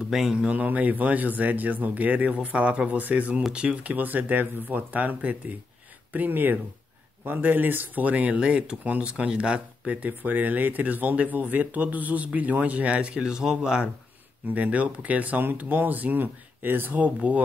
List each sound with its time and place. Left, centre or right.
0.1 s speech: centre
0.5 s speech: right; by 13.8 s centre
14.5 s speech: right
17.0 s speech: right